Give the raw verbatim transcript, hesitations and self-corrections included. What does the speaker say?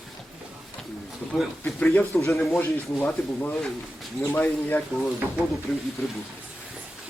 Тобто підприємство вже не може існувати, бо воно не має ніякого доходу і прибутку.